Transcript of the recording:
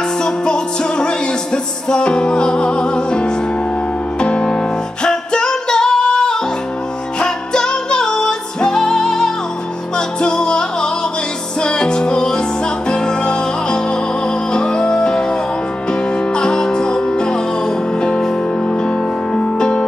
Impossible to reach the stars. I don't know what's wrong. Why do I always search for something wrong? I don't know.